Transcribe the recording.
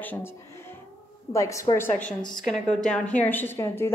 Like square sections. It's going to go down here. She's going to do